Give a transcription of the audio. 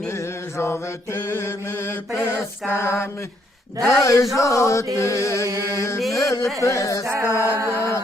Жовтими песками, да й жовтими песками.